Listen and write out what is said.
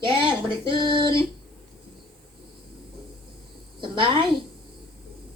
แจ้งบ่ได้ตื่น สบาย